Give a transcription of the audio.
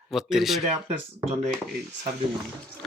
32। কিন্তু এটা আপনার জন্য এই ছাড় দিব আমি।